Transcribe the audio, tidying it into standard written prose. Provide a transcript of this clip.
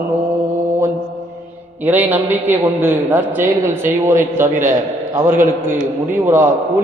இறை நம்பிக்கை கொண்டு நற்செயல்கள் செய்வோரைத் தவிர அவர்களுக்கு முடிவுறா கூலி.